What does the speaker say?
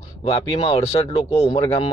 વાપીમાં 68 લોકો, ઉમરગામમાં.